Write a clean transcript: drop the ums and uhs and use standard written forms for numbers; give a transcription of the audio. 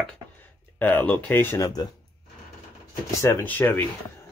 Location of the 57 Chevy.